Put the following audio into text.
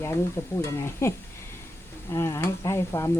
ยายไม่รู้จะพูดยังไง ให้ความ